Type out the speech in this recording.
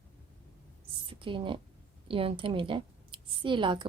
Sık iğne yöntemiyle sihirli halka.